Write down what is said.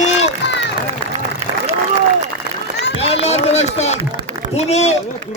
Değerli arkadaşlar, bunu